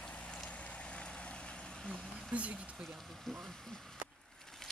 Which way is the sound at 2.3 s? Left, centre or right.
Right.